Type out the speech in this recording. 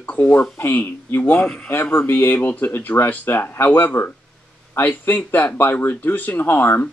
Core pain. You won't ever be able to address that. However, I think that by reducing harm,